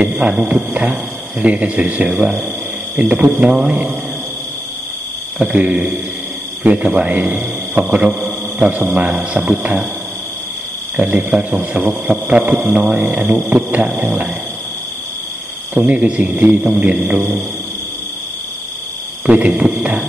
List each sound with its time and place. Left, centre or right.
0.0 s a man's voice: centre
5.4 s a man's voice: right
11.0 s a man's voice: right
15.7 s a man's voice: right
19.2 s a man's voice: right